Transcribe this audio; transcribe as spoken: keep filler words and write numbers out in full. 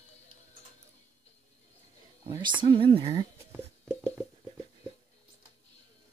Well, there's some in there.